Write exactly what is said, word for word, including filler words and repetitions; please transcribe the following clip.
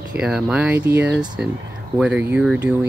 Uh, my ideas and whether you're doing.